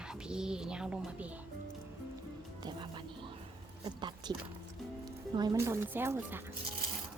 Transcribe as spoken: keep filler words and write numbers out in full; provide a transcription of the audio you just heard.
พี่ยาวลงมาพี่ แต่ว่าบัดนี้ เพิ่นตัดทิ้ง หน่วยมันหล่นแซวจ้ะ